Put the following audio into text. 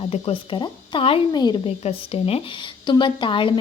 ಅದಕ್ಕೋಸ್ಕರ ತಾಳ್ಮೆ ಇರಬೇಕಷ್ಟೇ, ತುಂಬ ತಾಳ್ಮೆ.